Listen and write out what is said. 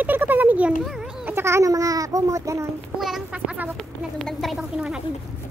Pero ko palamig yun. At saka ano, mga kumot, ganun. Kung wala lang pasok asawa ko, nag-drive ako kinuha natin.